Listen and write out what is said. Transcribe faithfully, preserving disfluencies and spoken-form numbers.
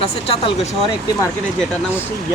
আছে চাতালগাঁও শহরে একটি মার্কেটে, যেটার নাম হচ্ছে।